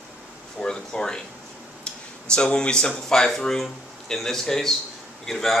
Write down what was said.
for the chlorine. And so when we simplify through, in this case, we get a value.